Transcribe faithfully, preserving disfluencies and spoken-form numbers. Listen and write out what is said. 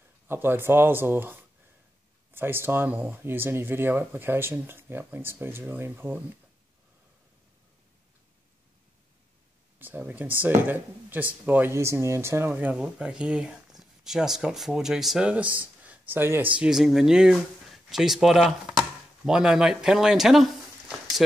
Upload files or FaceTime or use any video application. The uplink speed is really important. So we can see that just by using the antenna, we're going to look back here, just got four G service. So yes, using the new G-Spotter MIMOMate panel antenna.